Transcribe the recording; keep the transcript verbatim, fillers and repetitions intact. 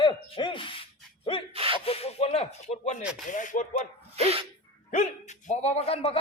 เฮ้ย เฮ้ยเอากดกดกวนเลยเอากดกวนนี่เห็นไหมกดกวนเฮ้ยขึ้นบอกบอกบอกกันบอกกัน